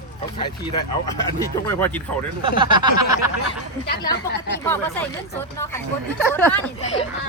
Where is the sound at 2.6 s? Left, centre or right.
Centre.